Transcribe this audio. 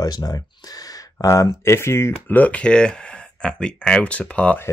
Guys know. If you look here at the outer part here,